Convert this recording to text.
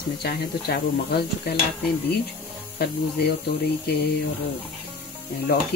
इसमें चाहें तो चारों मगज़ जो कहलाते हैं, बीज खरबूजे और तोरई के और लौकी।